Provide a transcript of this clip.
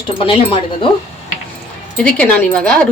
ಮನೇಲೇ ಮಾಡಿರೋದು. ಇದಕ್ಕೆ ನಾನು ಇವಾಗ.